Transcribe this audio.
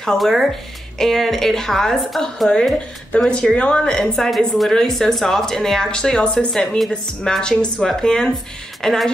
Color, and it has a hood. The material on the inside is literally so soft, and they actually also sent me this matching sweatpants, and I